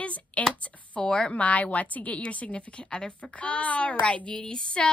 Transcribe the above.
Is it for my what to get your significant other for Christmas. All right, beauty. So